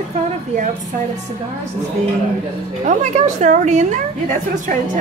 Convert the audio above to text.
Thought of the outside of cigars as being. Oh my gosh, they're already in there? Yeah, that's what I was trying to tell.